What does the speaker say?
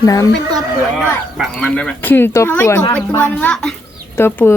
น้ เป็นตัวป่วนด้วย บังมันได้ไหม ำตัวป่วน ทำให้ตกไปตัวนึงละ ตัวป่